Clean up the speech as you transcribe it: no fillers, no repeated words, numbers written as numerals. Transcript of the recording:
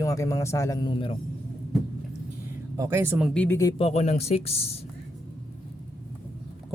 Yung aking mga salang numero. Okay, so magbibigay po ako ng 6.